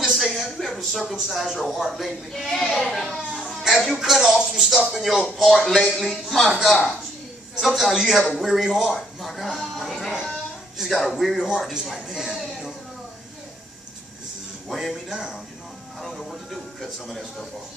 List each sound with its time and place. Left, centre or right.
0.1 s speech: centre
8.9 s a sound: centre
9.6 s music: centre
10.8 s a man's voice: centre
11.3 s speech: centre
12.1 s a sound: centre
14.7 s speech: centre
16.0 s vehicle: centre
17.1 s speech: centre